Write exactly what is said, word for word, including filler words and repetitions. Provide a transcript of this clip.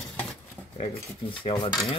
Pega com o pincel lá dentro.